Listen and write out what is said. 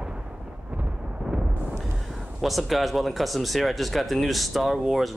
What's up guys, Welland Customs here. I just got the new Star Wars